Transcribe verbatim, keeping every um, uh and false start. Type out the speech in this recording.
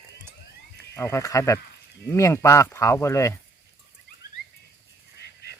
เอาคล้ายๆแบบเมี่ยงปลาเผาไปเลย